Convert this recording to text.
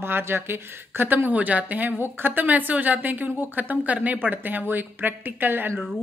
बाहर जाके ख़त्म हो जाते हैं। वो ख़त्म ऐसे हो जाते हैं कि उनको ख़त्म करने पड़ते हैं। वो एक प्रैक्टिकल एंड।